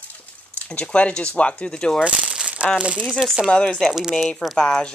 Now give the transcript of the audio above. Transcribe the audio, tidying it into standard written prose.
And Jaquetta just walked through the door. And these are some others that we made for Vaja.